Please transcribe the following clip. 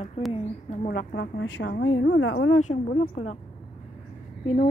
Ito eh. Namulaklak na siya. Ngayon, wala. Wala siyang bulaklak.